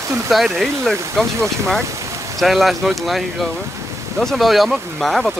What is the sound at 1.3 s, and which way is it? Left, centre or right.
Speech, right.